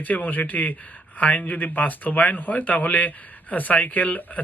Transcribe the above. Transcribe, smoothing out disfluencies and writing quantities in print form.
এবং সেটি আইন যদি বাস্তবায়ন হয় তাহলে সাইকেল।